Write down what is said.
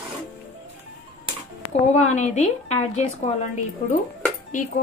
కోవా అనేది యాడ్ చేసుకోవాలండి. ఇప్పుడు ఈ